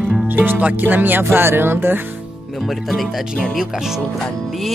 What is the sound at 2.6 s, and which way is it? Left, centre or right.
Speech, centre.